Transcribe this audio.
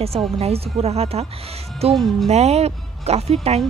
ऐसा ऑर्गेनाइज हो रहा था। तो मैं काफ़ी टाइम।